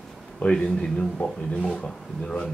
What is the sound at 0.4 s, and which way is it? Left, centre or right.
Speech, centre.